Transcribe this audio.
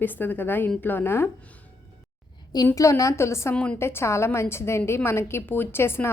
అనిపిస్తుంది కదా ఇంట్లోన. తులసమ్మ ఉంటే చాలా మంచిదండి. మనకి పూజ చేసిన.